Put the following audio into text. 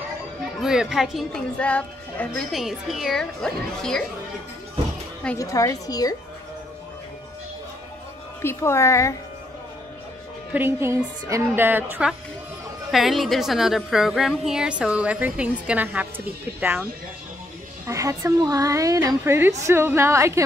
We are packing things up. Everything is here. Look, here. My guitar is here. People are putting things in the truck. Apparently there's another program here, so everything's gonna have to be put down. I had some wine. I'm pretty chill now. I can't